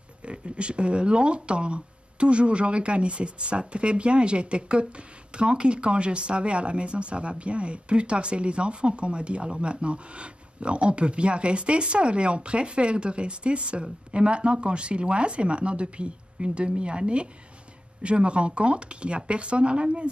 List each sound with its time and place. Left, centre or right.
0.2 s speech: right